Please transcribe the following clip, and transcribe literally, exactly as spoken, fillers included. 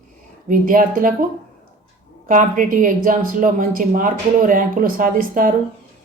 విద్యార్థులకు కాంపిటేటివ్ ఎగ్జామ్స్లో మంచి మార్కులు, ర్యాంకులు సాధిస్తారు.